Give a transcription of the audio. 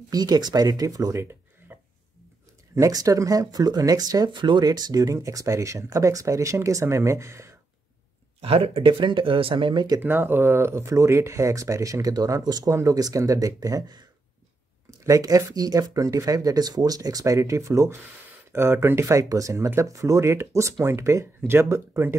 Peak expiratory flow rate. Next term है, next है flow rates during expiration. अब expiration के समय में हर डिफरेंट समय में कितना फ्लो रेट है एक्सपायरेशन के दौरान, उसको हम लोग इसके अंदर देखते हैं। Like FEF 25, that is forced expiratory flow 25%, मतलब फ्लो रेट उस पॉइंट पे जब